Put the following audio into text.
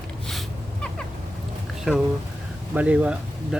So, baliwa.